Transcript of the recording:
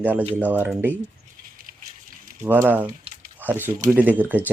నంద్యాల జిల్లా వారండి. ఇవాళ వారి సెక్యూరిటీ దగ్గరికి వచ్చారు.